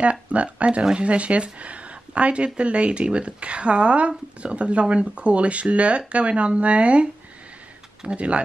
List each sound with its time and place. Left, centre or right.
0.0 s speech: right